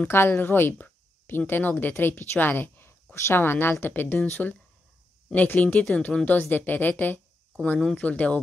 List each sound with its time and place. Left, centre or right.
0.1 s a woman's voice: left
5.3 s speech: left